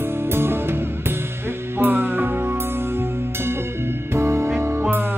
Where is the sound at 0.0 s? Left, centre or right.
Right.